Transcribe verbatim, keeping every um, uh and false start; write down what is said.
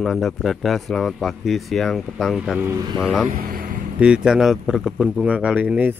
Anda berada. Selamat pagi, siang, petang, dan malam. Di channel Berkebun Bunga kali ini.